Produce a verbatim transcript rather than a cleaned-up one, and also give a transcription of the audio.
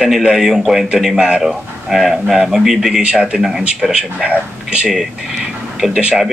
Nila yung kwento ni Maro ah, na magbibigay sa atin ng inspirasyon lahat. Kasi tulad na sabi